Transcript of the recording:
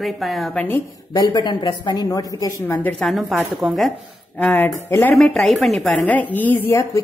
பண்ணி bell button press பண்ணி notification வந்துடுச்சான்னு பாத்துக்கோங்க. எல்லாருமே ட்ரை பண்ணி பாருங்க. ஈஸியா.